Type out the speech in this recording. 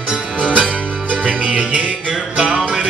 Bring me a Jaeger bomb and